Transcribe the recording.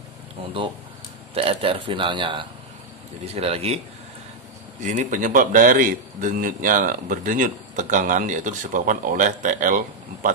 Untuk TRTR finalnya. Jadi sekali lagi, ini penyebab dari denyutnya berdenyut tegangan yaitu disebabkan oleh TL4.